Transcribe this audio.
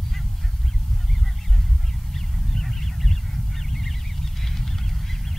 (no speech)